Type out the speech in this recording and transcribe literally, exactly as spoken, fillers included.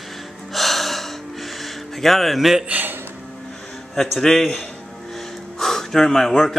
I gotta admit that today, during my workout,